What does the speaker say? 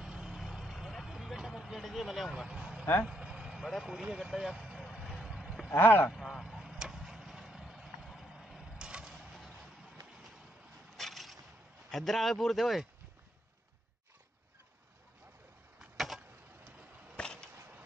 हैं? बड़ा पूरी है गड्ढा यार। हाँ। इधर आए पूरे दे ओए।